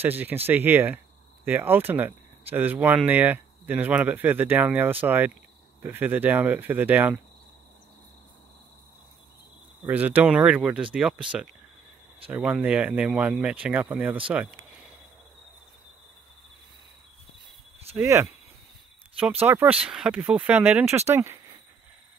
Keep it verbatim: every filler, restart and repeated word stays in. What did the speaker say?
As you can see here, they're alternate. So there's one there, then there's one a bit further down on the other side, a bit further down, a bit further down. Whereas a dawn redwood is the opposite. So one there and then one matching up on the other side. So yeah, swamp cypress. Hope you've all found that interesting.